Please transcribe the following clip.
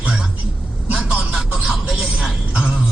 ณตอนนั้นเราทำได้ยังไง